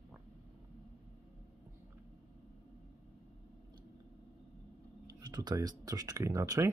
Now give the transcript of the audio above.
Tutaj jest troszeczkę inaczej.